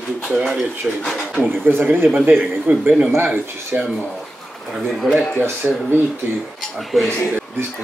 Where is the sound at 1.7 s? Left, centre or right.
Right.